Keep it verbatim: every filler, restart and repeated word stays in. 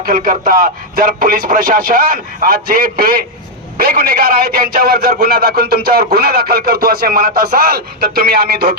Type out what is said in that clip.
दाखल करता. जर पोलीस प्रशासन आज जे बे बेगुन्हेगार आहेत यांच्यावर जर गुन्हा दाखल, तुमच्यावर गुन्हा दाखल करतो असे म्हणत असाल, तर तुम्ही आम्ही धोके.